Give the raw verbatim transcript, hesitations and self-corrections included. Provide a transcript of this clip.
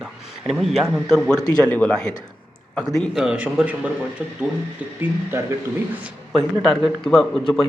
आणि मग यानंतर वरती ज्या लेवल आहेत, अगदी शंभर शंभर पॉईंटच्या दोन ते तीन टार्गेट तुम्ही पहिलं टार्गेट किंवा जो पहिलं.